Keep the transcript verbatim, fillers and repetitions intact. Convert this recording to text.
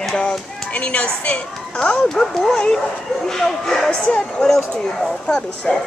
Dog. And he knows sit. Oh, good boy. You know, you know sit. What else do you know? Probably so.